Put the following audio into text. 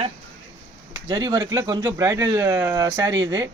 ஜரி ஒர்க்கில் கொஞ்சம் bridal saree இது.